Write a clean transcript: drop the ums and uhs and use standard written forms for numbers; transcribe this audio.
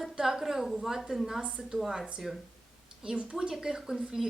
Так реагувати на ситуацію. І в будь-яких конфліктах.